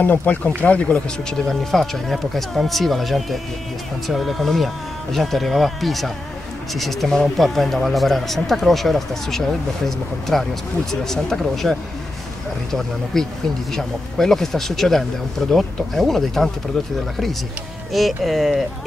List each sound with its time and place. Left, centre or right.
0.0 s speech: left
1.5 s speech: centre
12.7 s speech: centre
17.9 s speech: centre